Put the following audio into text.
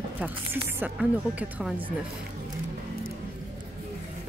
Par 6, 1,99 €.